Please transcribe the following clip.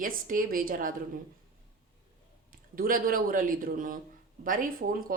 ಎಷ್ಟೇ ಬೇಜಾರಾದ್ರೂ, ದೂರ ದೂರ ಊರಲ್ಲಿದ್ರೂ ಬರೀ ಫೋನ್.